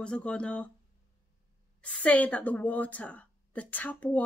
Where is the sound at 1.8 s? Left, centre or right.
Left.